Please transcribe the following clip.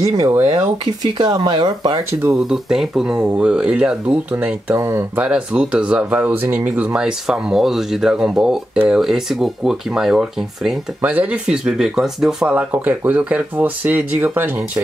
E, meu, é o que fica a maior parte do tempo no ele adulto, né? Então, várias lutas, os inimigos mais famosos de Dragon Ball, é esse Goku aqui maior que enfrenta. Mas é difícil, bebê. Antes de eu falar qualquer coisa, eu quero que você diga pra gente aí.